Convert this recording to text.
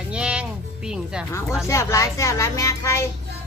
แยงปิ้งจ้ะ โอ้แซ่บหลายแซ่บหลายแม่ไข่